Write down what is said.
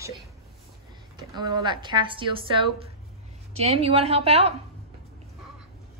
Getting a little of that Castile soap. Jim, you want to help out?